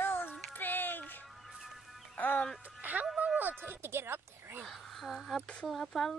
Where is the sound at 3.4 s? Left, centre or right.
Right.